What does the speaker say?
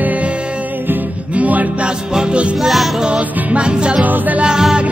Muertas por tus platos manchados de lágrimas.